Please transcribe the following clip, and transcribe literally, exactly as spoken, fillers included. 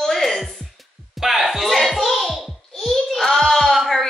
Is. Quiet, fool. Eating. Eating. Oh, hurry.